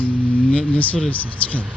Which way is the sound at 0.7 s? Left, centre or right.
Left.